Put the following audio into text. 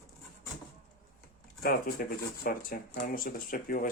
Tak, tutaj będzie otwarcie, ale muszę też przepiłować.